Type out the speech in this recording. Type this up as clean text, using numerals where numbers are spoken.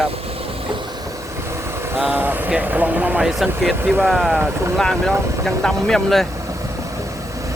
ครับ แกะกล่องมาใหม่สังเกตที่ว่าช่วงล่างพี่น้องยังดำเมี่ยมเลย